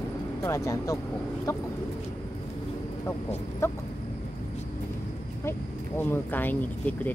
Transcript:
トラちゃん、とことこ。とことこ。はい。お迎えに来てくれ。